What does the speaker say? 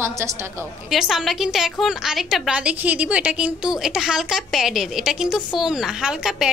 50 টাকা। Okay viewers, আমরা কিন্তু এখন আরেকটা ব্রা দেখিয়ে দিব। এটা হালকা প্যাডের, এটা কিন্তু ফোম না, হালকা।